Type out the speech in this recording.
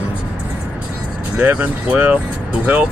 11, 12 through health.